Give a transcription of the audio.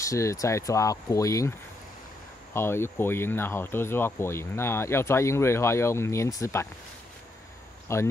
是在抓果蝇，哦，果蝇呢哈，都是抓果蝇。那要抓蝇瑞的话，要用粘纸板，